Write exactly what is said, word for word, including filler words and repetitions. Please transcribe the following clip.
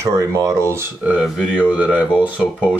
Models uh, video that I've also posted.